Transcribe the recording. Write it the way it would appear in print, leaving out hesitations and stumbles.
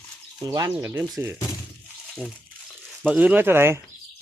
มื้อวานก็ลืมซื้อ บักอือหน่วยเท่าไหร่